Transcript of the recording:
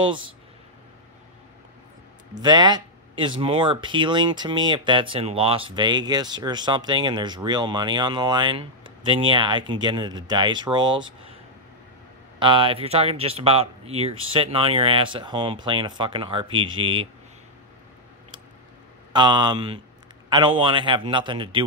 That is more appealing to me if that's in Las Vegas or something and there's real money on the line. Then yeah, I can get into the dice rolls. If you're talking just about you're sitting on your ass at home playing a fucking RPG, I don't want to have nothing to do.